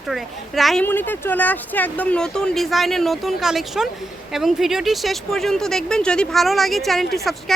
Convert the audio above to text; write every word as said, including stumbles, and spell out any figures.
রাহিমণিতে চলে আসছে একদম নতুন ডিজাইনের নতুন কালেকশন এবং ভিডিওটি শেষ পর্যন্ত দেখবেন। যদি ভালো লাগে চ্যানেলটি সাবস্ক্রাইব।